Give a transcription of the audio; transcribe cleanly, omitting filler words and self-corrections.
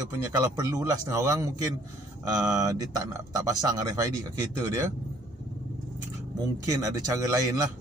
Punya kalau perlulah, setengah orang mungkin dia tak nak, tak pasang RFID kat kereta dia. Mungkin ada cara lain lah.